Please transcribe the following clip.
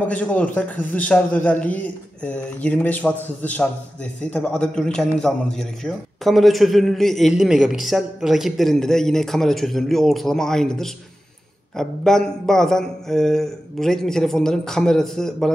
Bakacak olursak hızlı şarj özelliği 25 Watt hızlı şarj desteği. Tabi adaptörünü kendiniz almanız gerekiyor. Kamera çözünürlüğü 50 megapiksel. Rakiplerinde de yine kamera çözünürlüğü ortalama aynıdır. Ben bazen Redmi telefonların kamerası bana